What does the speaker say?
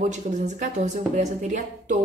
Botica 214, Surpresa teria